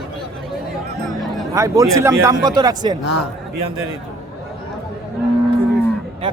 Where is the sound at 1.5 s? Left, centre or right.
Centre.